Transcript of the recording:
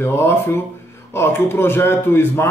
Teófilo. Ó, que o projeto Smart.